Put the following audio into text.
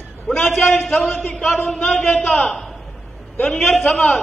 कुणाच्याही सवलती काढून न घेता धनगर समाज.